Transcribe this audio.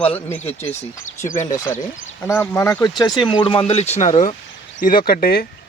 మీకు వచ్చేసి చూపించండి ఒకసారి. అన్న మనకు వచ్చేసి 3 మందులు ఇచ్చినారు. ఇదొకటి.